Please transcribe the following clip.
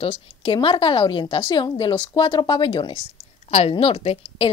Que marca la orientación de los cuatro pabellones. Al norte, el